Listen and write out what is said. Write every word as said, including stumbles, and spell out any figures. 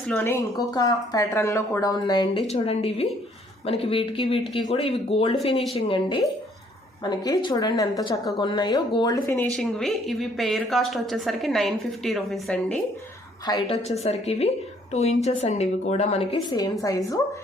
లోనే ఇంకొక ప్యాటర్న్లో కూడా ఉన్నాయండి. చూడండి, ఇవి మనకి వీటికి వీటికి కూడా ఇవి గోల్డ్ ఫినిషింగ్ అండి. మనకి చూడండి ఎంత చక్కగా ఉన్నాయో గోల్డ్ ఫినిషింగ్వి. ఇవి పేర్ కాస్ట్ వచ్చేసరికి nine fifty rupees అండి. హైట్ వచ్చేసరికి ఇవి టూ ఇంచెస్ అండి. ఇవి కూడా మనకి సేమ్ సైజు.